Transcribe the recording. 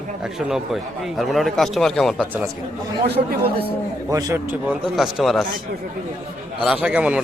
190। আর মোটামুটি কাস্টমার কেমন পাচ্ছেন আজকে? 65 বলতেছে। 65 পর্যন্ত কাস্টমার আছে। আর আশা কেমন?